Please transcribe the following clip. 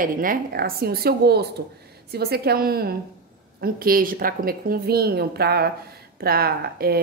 Né? Assim, o seu gosto. Se você quer um queijo para comer com vinho, pra